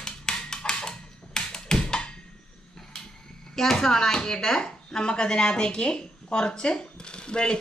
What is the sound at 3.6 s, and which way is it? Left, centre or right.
Speech, centre.